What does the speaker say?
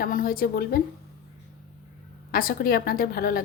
কেমন হয়েছে বলবেন। আশা করি আপনাদের ভালো লাগবে।